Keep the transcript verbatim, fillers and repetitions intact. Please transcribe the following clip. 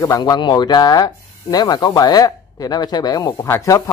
Các bạn quăng mồi ra, nếu mà có bể thì nó sẽ bể một hạt xốp.